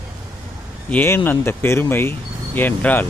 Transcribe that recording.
ஏன் அந்த பெருமை என்றால்,